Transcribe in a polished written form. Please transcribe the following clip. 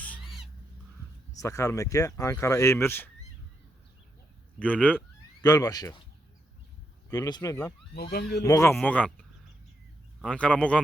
Sakarmeke, Ankara Eymir Gölü, Gölbaşı. Gölün ismi neydi lan? Mogan Gölü. Mogan, Mogan. Ankara Mogan.